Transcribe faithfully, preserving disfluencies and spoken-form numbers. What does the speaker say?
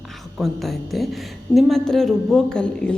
ಹಾಕ್ಕೊತಾ ಇದ್ದೆ. ನಿಮ್ಮ ಹತ್ರ ರುಬ್ಬೋ ಕಲ್ಲು.